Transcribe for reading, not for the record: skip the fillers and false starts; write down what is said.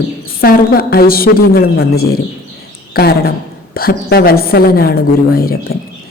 സർവ ഐശ്വര്യങ്ങളും വന്നു ചേരും. കാരണം ഭക്തവത്സലനാണ് ഗുരുവായൂരപ്പൻ.